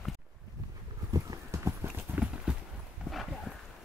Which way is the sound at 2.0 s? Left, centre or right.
Centre.